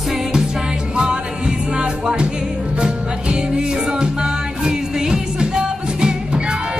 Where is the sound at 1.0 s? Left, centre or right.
Right.